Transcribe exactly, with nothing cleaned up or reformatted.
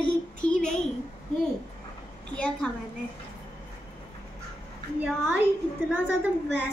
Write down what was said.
नहीं थी, नहीं हूँ, किया था मैंने। यार इतना ज़्यादा।